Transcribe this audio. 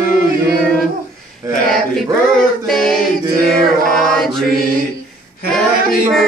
You. Happy birthday, dear Audrey. Happy